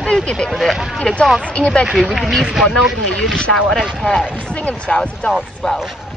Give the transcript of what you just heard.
Boogie a bit with it. You know, dance in your bedroom with the music on, no one can hear you in the shower, I don't care. You sing in the shower, so dance as well.